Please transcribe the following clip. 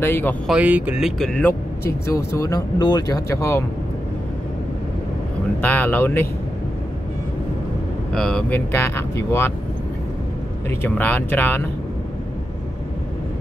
ដីក៏ហុយកលិចកលុកជិះស៊ូស៊ូនោះដួលចំហិតចំហមប៉ុន្តែឥឡូវនេះមានការអភិវឌ្ឍរីកចម្រើនច្រើនណា។